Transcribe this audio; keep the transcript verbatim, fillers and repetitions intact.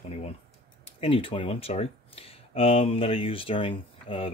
twenty-one, N U twenty-one, sorry, um, that I used during uh,